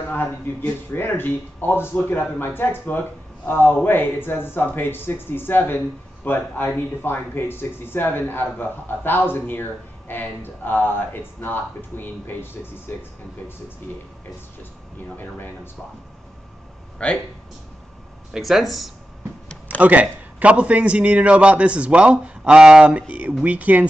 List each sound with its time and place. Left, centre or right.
0.1 s speech: left
12.0 s speech: left
15.1 s speech: left
17.0 s speech: left
18.3 s speech: centre
19.8 s a man's voice: right